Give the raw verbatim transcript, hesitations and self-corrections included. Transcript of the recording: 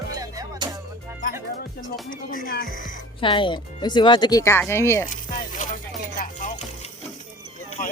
ไปเดี๋ยวเราจะลงให้เขาทำงาน ใช่ รู้สึกว่าจะกีกะใช่ไหมพี่ ใช่เดี๋ยวเราจะเกะกะเขา